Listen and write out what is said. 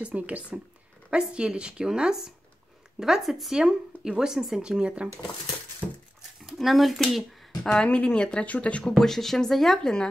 Сникерсы. Постелечки у нас 27,8 сантиметра. На 0,3 миллиметра чуточку больше, чем заявлено.